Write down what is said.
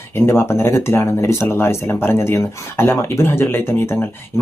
എന്റെ വാപ്പ നരകത്തിലാണെന്ന് നബി സല്ലല്ലാഹു അലൈഹി വസല്ലം പറഞ്ഞത് എന്ന് അല്ലാമ ഇബ്നു ഹജർ അൽ-ഹൈതമി തങ്ങൾ.